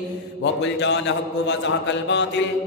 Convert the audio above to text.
وقل جاء الحق وزهق الباطل۔